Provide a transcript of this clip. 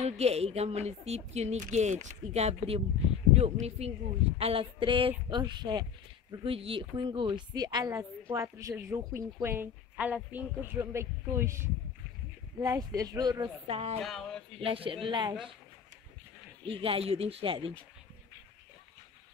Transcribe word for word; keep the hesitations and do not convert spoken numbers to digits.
Ge iga municipio ni gech iga brim liu'm ni fingush a las tres oxe rguyi juingush si a las cuatro xe ru juinkuen a las cinco rumbekush lash ru rosal lash lash iga yudin shadin.